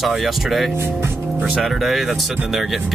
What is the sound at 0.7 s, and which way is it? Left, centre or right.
Speech, right.